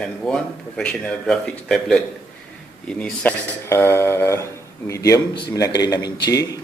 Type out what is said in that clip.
Hanvon Professional Graphics Tablet. Ini size medium 9x6 inci.